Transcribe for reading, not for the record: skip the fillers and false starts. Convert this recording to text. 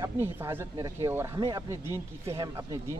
अपनी हिफाजत में रखे और हमें अपने दीन की फ़हम, अपने दीन।